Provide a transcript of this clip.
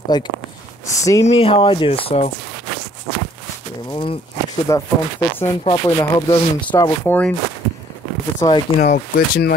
Like, see me how I do, so. Make sure that phone fits in properly and I hope it doesn't stop recording. If it's like, you know, glitching.